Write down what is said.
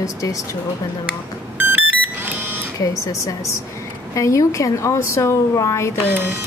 Use this to open the lock. Okay, success. And you can also write the